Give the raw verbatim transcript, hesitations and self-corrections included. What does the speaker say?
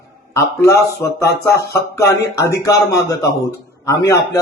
आपला स्वतःचा हक्क आणि अधिकार मागत आहोत. आम्ही आपल्या.